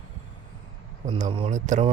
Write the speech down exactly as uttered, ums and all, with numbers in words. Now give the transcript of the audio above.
അപ്പം നമ്മളിത്ര.